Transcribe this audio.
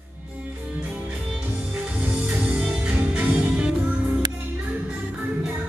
(no speech)